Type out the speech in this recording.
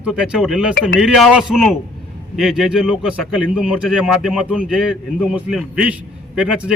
तो त्याच्यावर लिहिलं असतं, "मेरी आवाज सुनो." हे जे जे लोक सकल हिंदू मोर्चाच्या माध्यमातून जे हिंदू मुस्लिम विष पेरण्याचं जे.